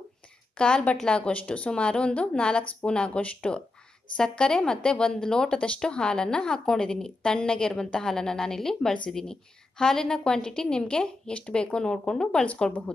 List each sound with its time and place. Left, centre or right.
0.6 s a woman's voice: left